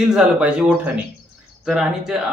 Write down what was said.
झालं पाहिजे ओठाने. तर आणि ते.